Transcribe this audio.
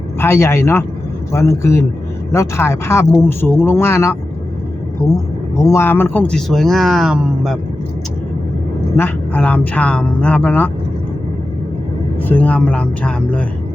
พระใหญ่เนาะตอนกลางคืน แล้วถ่ายภาพมุมสูงลงมาเนาะ ผมว่ามันคงสิสวยงามแบบ นะ อร่ามฉ่ำนะครับเนาะ สวยงามอร่ามฉ่ำเลย